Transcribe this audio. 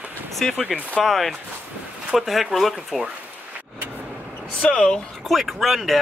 See if we can find what the heck we're looking for. So, quick rundown.